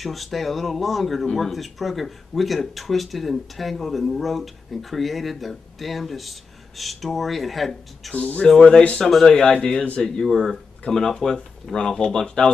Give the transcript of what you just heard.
She'll stay a little longer to work this program. We could have twisted and tangled and wrote and created the damnedest story and had terrific. So were they some of the ideas that you were coming up with? Run a whole bunch.